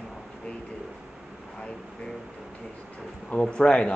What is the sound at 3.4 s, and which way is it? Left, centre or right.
Speech, centre.